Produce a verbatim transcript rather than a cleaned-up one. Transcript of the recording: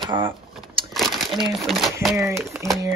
Top. And then some carrots in here.